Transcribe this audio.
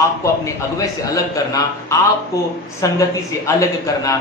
आपको अपने अगुवे से अलग करना, आपको संगति से अलग करना।